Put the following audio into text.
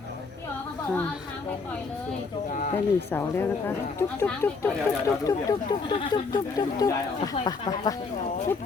พี่อ๋อเขาบอกว่าเอาช้างไปปล่อยเลย ได้หนึ่งเสาแล้วนะคะ จุ๊บจุ๊บจุ๊บจุ๊บจุ๊บจุ๊บจุ๊บจุ๊บจุ๊บจุ๊บจุ๊บจุ๊บจุ๊บไปไปไปไป